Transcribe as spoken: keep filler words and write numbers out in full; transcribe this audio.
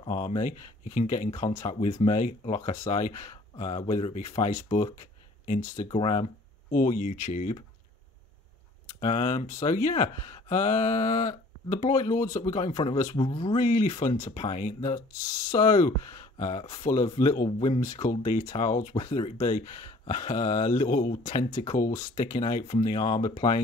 Army. You can get in contact with me, like I say, uh, whether it be Facebook, Instagram, or YouTube. Um, so yeah, uh, the Blightlords that we got in front of us were really fun to paint. They're so uh, full of little whimsical details, whether it be uh, little tentacles sticking out from the armour plate.